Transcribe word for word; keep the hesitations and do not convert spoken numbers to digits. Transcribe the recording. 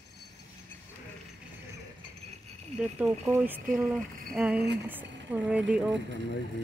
The toko is still uh, is already open.